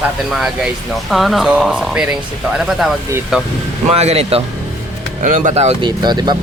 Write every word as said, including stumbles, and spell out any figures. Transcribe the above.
Sa atin mga guys, no? Sana So, sa pairings ito, ano ba tawag dito? Mga ganito. Ano ba tawag dito? Di ba?